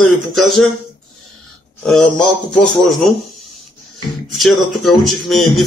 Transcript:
Да ви покажа малко по-сложно. Вчера тук учихме едни.